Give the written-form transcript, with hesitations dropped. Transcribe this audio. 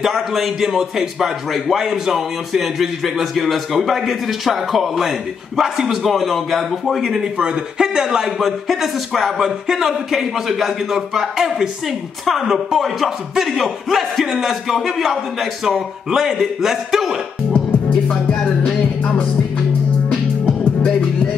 Dark Lane Demo Tapes by Drake. YM Zone, you know what I'm saying? Drizzy Drake, let's get it, let's go. We about to get to this track called Landed. We about to see what's going on, guys. Before we get any further, hit that like button, hit that subscribe button, hit notification button so you guys get notified every single time the boy drops a video. Let's get it, let's go. Here we are with the next song, Landed. Let's do it. If I gotta land, I'ma stick it. Baby, let